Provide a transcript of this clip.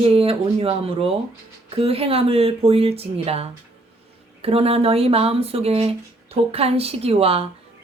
지혜의 온유함으로 그 행함을 보일지니라. 그러나 너희 마음속에 독한 시기와